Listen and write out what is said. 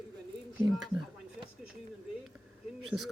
Piękne. Wszystko.